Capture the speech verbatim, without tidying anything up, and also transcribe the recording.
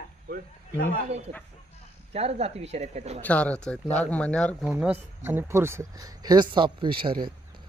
चार जाती विषारी आहेत काहीतरी. चारच आहेत, नाग, मन्यार, घोणस आणि फुरसे हे साप विषारी आहेत.